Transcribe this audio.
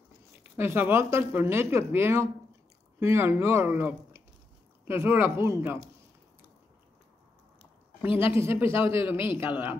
Questa volta il tonetto è pieno fino all'orlo, c'è solo la punta. Quindi andate sempre sabato e domenica allora.